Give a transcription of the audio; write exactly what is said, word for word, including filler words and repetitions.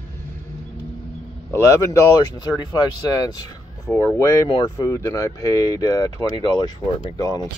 eleven dollars and thirty-five cents for way more food than I paid uh, twenty dollars for at McDonald's.